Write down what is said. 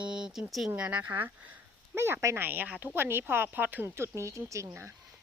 จริงๆอะนะคะ ไม่อยากไปไหนอะค่ะ ทุกวันนี้พอถึงจุดนี้จริง ๆ นะ